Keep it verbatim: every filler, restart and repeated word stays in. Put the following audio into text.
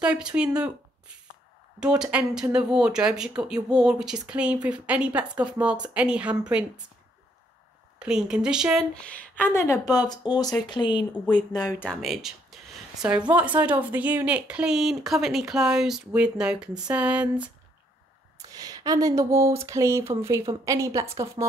Go between the door to enter and the wardrobes, you've got your wall, which is clean, free from any black scuff marks, any handprints, clean condition. And then above's also clean with no damage. So right side of the unit, clean, currently closed with no concerns. And then the walls clean from free from any black scuff marks.